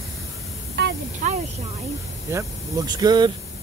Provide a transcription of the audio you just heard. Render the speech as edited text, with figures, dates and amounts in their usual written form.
I have the tire shine. Yep, looks good.